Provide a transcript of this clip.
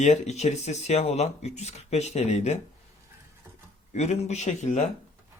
Diğer içerisi siyah olan 345 TL idi. Ürün bu şekilde.